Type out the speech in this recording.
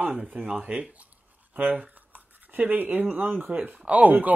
King I hear. So chili isn't known for its Oh, God.